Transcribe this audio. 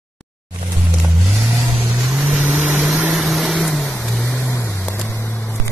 (no speech)